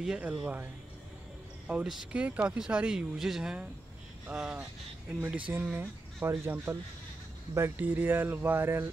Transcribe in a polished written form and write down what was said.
ALY। और इसके काफ़ी सारे यूजेज हैं इन मेडिसिन में। For example bacterial, viral.